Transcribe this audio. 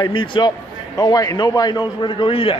Meets up. All right, and nobody knows where to go eat at.